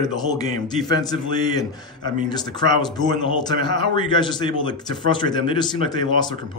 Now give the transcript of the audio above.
The whole game defensively, and I mean, just the crowd was booing the whole time. How were you guys just able to frustrate them? They just seemed like they lost their composure.